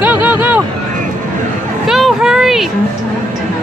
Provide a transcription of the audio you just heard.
Go, go, go! Go, hurry!